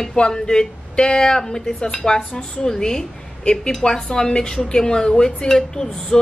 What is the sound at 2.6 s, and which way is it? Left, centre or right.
Speech, centre.